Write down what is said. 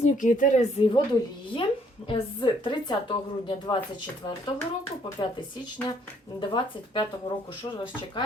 Близнюки, Терези, Водолії з 30 грудня 2024 року по 5 січня 2025 року. Що ж вас чекає?